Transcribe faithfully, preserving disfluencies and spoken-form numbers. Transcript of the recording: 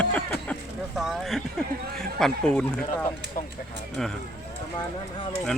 เลี้ยวซ้าย ปั่นปูน ต้องต้องไปหา เออ ประมาณนั้นห้าโล